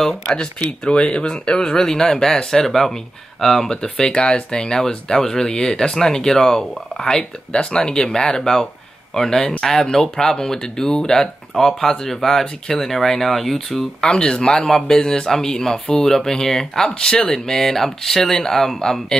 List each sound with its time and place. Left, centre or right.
0.0 s speech: centre
14.0 s speech: centre